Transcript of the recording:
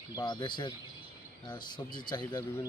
বা দেশের সবজির চাহিদা বিভিন্ন।